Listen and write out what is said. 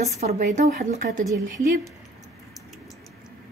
صفر بيضة، واحد النقيطه ديال الحليب.